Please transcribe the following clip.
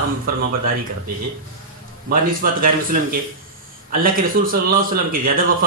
हम फरमाबरदारी करते हैं बनिस्बत गैर मुस्लिम के। अल्लाह के रसूल सल्लल्लाहु अलैहि वसल्लम की ज़्यादा वफ़ा।